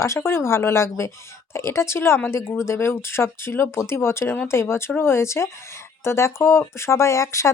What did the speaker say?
আশা করি ভালো লাগবে। তা এটা ছিল আমাদের গুরুদেবের উৎসব ছিল, প্রতি বছরের মতো এবছরও হয়েছে। তো দেখো সবাই একসাথে।